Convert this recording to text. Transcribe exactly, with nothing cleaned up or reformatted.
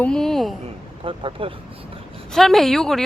너무 응. 발, 발표. 삶의 의욕을.